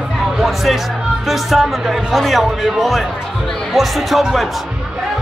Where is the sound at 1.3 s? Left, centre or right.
Centre.